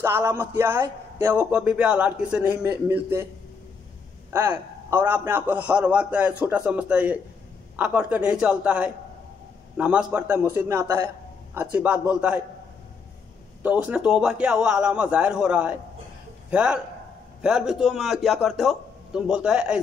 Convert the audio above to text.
अलामत क्या है कि वो कभी भी लड़की से नहीं मिलते है और अपने आप को हर वक्त छोटा समझता है, आकड़ के नहीं चलता है, नमाज़ पढ़ता है, मस्जिद में आता है, अच्छी बात बोलता है। तो उसने तौबा किया, वो अलामत ज़ाहिर हो रहा है। फिर भी तुम क्या करते हो, तुम बोलते है।